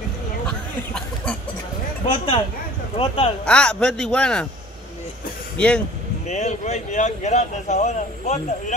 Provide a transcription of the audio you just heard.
Bota, bota. Ah, pez de iguana. Bien. Mira, güey, mira qué grande esa hora. Bota, mira.